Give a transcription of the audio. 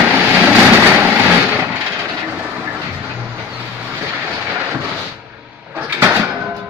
(no speech)